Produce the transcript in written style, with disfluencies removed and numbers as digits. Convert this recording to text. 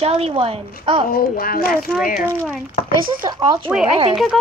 Jelly one. Oh, wow. No, it's not a jelly one. This is the ultra rare. Wait, I think I got.